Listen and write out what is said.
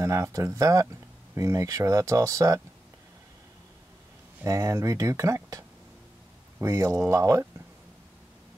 And after that, we make sure that's all set, and we do connect. We allow it.